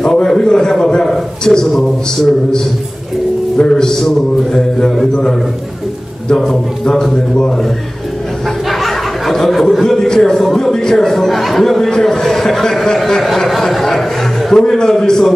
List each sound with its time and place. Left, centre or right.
0.0 s a sound: centre
1.4 s speech: centre
3.5 s mantra: centre
6.3 s speech: centre
8.6 s a sound: centre
10.0 s speech: centre
14.5 s speech: centre